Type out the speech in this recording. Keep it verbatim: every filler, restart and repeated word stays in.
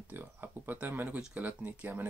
हो, आपको पता है मैंने कुछ गलत नहीं किया, मैंने।